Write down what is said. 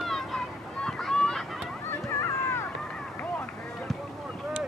Come on, Taylor. One more.